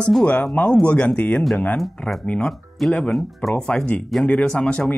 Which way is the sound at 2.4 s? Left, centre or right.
Centre.